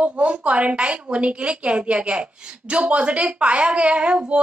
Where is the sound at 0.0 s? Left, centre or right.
Right.